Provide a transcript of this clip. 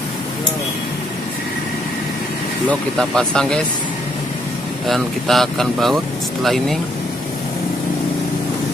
Blok kita pasang guys, dan kita akan baut setelah ini.